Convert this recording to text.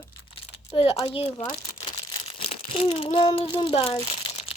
Böyle ayı var. Bunu anladım ben.